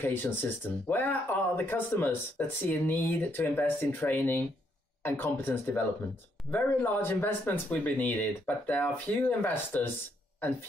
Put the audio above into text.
System? Where are the customers that see a need to invest in training and competence development? Very large investments will be needed, but there are few investors and